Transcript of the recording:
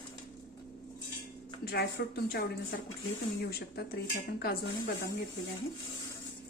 Dry fruit तुमच्या आवडीनुसार कुठलेही तुम्ही घेऊ शकता. तर इथे आपण काजू आणि बदाम घेतलेले आहे.